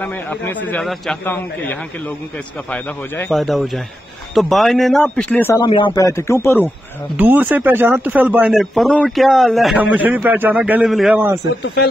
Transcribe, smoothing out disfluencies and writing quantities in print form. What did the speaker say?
मैं अपने से ज्यादा चाहता हूँ कि यहाँ के लोगों का इसका फायदा हो जाए। फायदा हो जाए। तो भाई ने ना पिछले साल हम यहाँ पे आए थे, क्यों परू दूर से पहचाना तुफैल भाई ने, परू क्या हाल है, मुझे भी पहचाना, गले मिल गया वहां से। तुफैल।